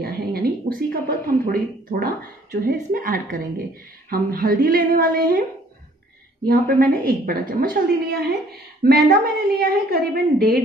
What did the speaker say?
है, यानी उसी का पल्प हम थोड़ा जो है इसमें ऐड करेंगे। हम हल्दी लेने वाले हैं, यहाँ पे मैंने 1 बड़ा चम्मच हल्दी लिया है। मैदा मैंने लिया है करीबन 1.5।